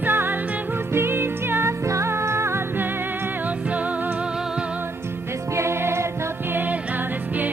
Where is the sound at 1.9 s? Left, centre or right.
Right.